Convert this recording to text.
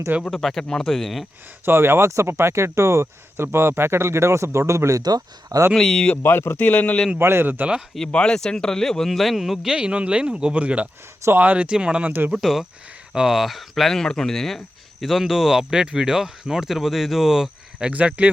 ಅಂತ ಹೇಳ್ಬಿಟ್ಟು ಪ್ಯಾಕೆಟ್ ಮಾಡ್ತಾಯಿದ್ದೀನಿ. ಸೊ ಅವು ಯಾವಾಗ ಸ್ವಲ್ಪ ಪ್ಯಾಕೆಟಲ್ಲಿ ಗಿಡಗಳು ಸ್ವಲ್ಪ ದೊಡ್ಡದು ಬೆಳೆಯುತ್ತೋ, ಅದಾದಮೇಲೆ ಈ ಬಾಳೆ ಪ್ರತಿ ಲೈನಲ್ಲಿ ಏನು ಬಾಳೆ ಇರುತ್ತಲ್ಲ, ಈ ಬಾಳೆ ಸೆಂಟ್ರಲ್ಲಿ ಒಂದು ಲೈನ್ ನುಗ್ಗೆ, ಇನ್ನೊಂದು ಲೈನ್ ಗೊಬ್ಬರದ ಗಿಡ. ಸೊ ಆ ರೀತಿ ಮಾಡೋಣ ಅಂತ ಹೇಳ್ಬಿಟ್ಟು ಪ್ಲ್ಯಾನಿಂಗ್ ಮಾಡ್ಕೊಂಡಿದ್ದೀನಿ. ಇದೊಂದು ಅಪ್ಡೇಟ್ ವೀಡಿಯೋ ನೋಡ್ತಿರ್ಬೋದು. ಇದು ಎಕ್ಸಾಕ್ಟ್ಲಿ.